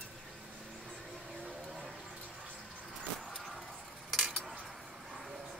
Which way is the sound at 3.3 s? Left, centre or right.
Centre.